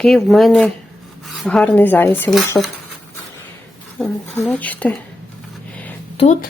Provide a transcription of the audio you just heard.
Який в мене гарний заєць вийшов. Бачите? Тут.